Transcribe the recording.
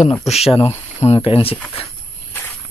Ito na po siya, no, mga ka-insik.